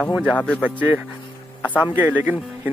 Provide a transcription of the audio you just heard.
हूँ जहाँ पे बच्चे असम के, लेकिन।